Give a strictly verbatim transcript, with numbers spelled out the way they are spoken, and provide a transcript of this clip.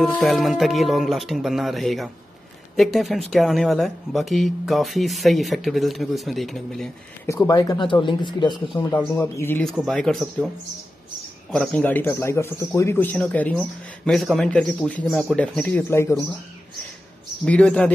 तो twelve month तक ये लॉन्ग लास्टिंग बनना रहेगा। देखते हैं फ्रेंड्स क्या आने वाला है। बाकी काफ़ी सही इफेक्टिव रिजल्ट मेरे को इसमें देखने को मिले हैं। इसको बाय करना चाहो लिंक इसकी डिस्क्रिप्शन में डाल दूंगा, आप इजीली इसको बाय कर सकते हो और अपनी गाड़ी पे अप्लाई कर सकते हो। कोई भी क्वेश्चन हो कह रही हो मेरे से कमेंट करके पूछ लीजिए, मैं आपको डेफिनेटली रिप्लाई करूंगा। वीडियो इतना।